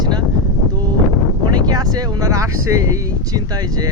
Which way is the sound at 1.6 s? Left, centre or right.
Right.